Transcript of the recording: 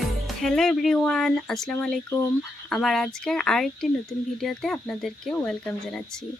Hello everyone, আসসালামু আলাইকুম। আমার আজকের আরেকটি নতুন ভিডিওতে আপনাদেরকে welcome জানাচ্ছি।